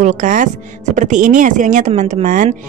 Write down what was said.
Kulkas. Seperti ini hasilnya teman-teman.